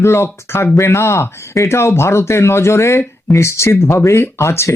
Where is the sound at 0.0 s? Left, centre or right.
Left.